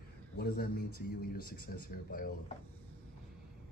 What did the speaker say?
What does that mean to you and your success here at Biola?